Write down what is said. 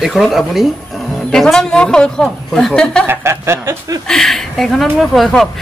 এইখনত আপুনি এইখনত মোৰ শৈশৱ। এইখনত মোৰ শৈশৱ।